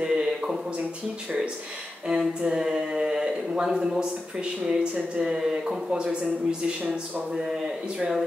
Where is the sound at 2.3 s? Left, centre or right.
Centre.